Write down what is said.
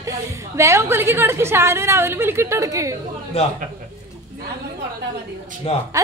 വേഗം കുലുക്കി കൊടുക്ക് ഷാനുവിന്, അവല് മിൽക്ക് ഇട്ടെടുക്ക്.